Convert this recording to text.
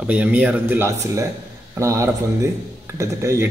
அப்போ எம்இஆர் வந்து லாஸ் இல்லை, ஆனால் ஆர்எஃப் வந்து கிட்டத்தட்ட